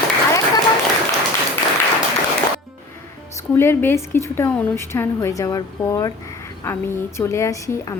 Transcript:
স্কুলের বেশ কিছুটা অনুষ্ঠান হয়ে যাওয়ার পর আমি চলে আসি।